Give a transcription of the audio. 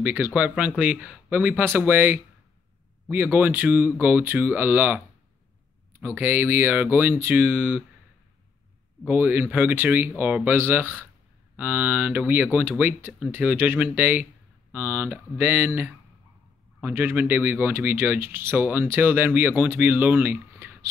Because quite frankly, when we pass away, we are going to go to Allah. Okay, we are going to go in purgatory or barzakh, and we are going to wait until Judgment Day, and then on Judgment Day we are going to be judged. So until then, we are going to be lonely.